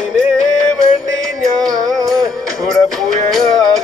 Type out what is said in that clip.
വേണ്ടി ഞാൻ പുഴയാ.